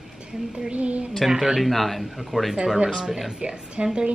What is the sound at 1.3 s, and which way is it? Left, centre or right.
Speech, right.